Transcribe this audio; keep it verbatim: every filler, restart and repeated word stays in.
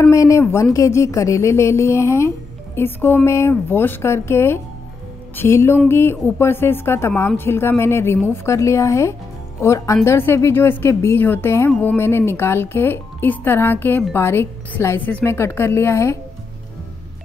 मैंने वन के जी करेले ले लिए हैं। इसको मैं वॉश करके छील लूँगी। ऊपर से इसका तमाम छिलका मैंने रिमूव कर लिया है और अंदर से भी जो इसके बीज होते हैं वो मैंने निकाल के इस तरह के बारीक स्लाइसेस में कट कर लिया है।